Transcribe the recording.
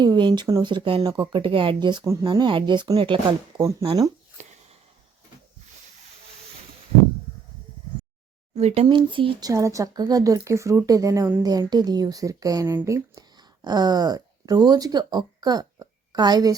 వేయించుకున్న ఉసిరికాయలను ఒక్కొక్కటిగా యాడ్ చేసుకుంటున్నాను. యాడ్ చేసుకుని ఇట్లా కలుపుకుంటున్నాను. విటమిన్ సి చాలా చక్కగా దొరికే ఫ్రూట్ ఏదైనా ఉంది అంటే ఇది ఉసిరికాయనండి. రోజుకి ఒక్క కాయ.